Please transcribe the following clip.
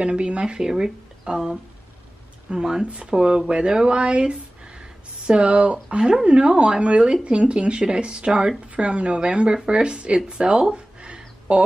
Gonna be my favorite months for weather wise. So I don't know, I'm really thinking, should I start from November 1st itself?